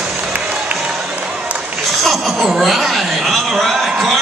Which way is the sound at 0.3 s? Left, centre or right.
Right.